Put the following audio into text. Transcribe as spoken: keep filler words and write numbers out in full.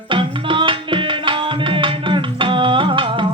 தன்னானே நானே நன்னா.